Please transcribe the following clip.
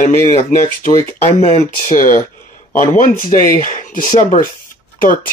I mean of next week, I meant on Wednesday, December 13th.